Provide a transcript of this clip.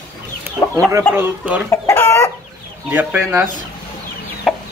Un reproductor de apenas